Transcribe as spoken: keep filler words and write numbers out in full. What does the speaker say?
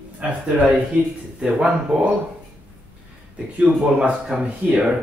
After I hit the one ball, the cue ball must come here.